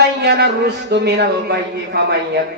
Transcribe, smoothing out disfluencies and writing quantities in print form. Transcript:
তাবায়্যানার রুশদু মিনাল গায়্যি ফামান।